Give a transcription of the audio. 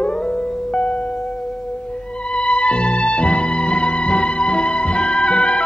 (no speech)